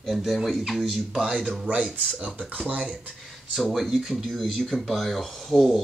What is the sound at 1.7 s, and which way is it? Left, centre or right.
Speech, right.